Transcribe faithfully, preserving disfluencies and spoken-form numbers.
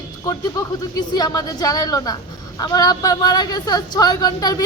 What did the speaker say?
কর্তৃপক্ষ তো কিছুই আমাদের জানাইলো না। আমার আব্বা মারা গেছে আজ ছয় ঘন্টার।